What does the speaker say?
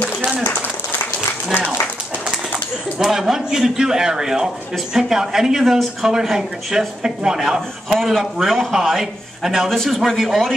Jennifer. Now, what I want you to do, Ariel, is pick out any of those colored handkerchiefs, pick one out, hold it up real high, and now this is where the audience